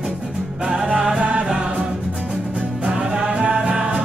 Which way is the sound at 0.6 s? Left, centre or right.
Centre.